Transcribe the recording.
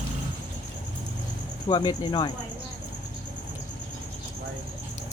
ถั่วเม็ดน้อยๆ